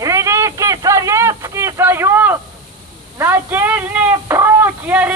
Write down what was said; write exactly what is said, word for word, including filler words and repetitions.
Великий Советский Союз, надельные прутья.